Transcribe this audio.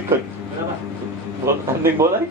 Kenapa? Bola, tanding bola.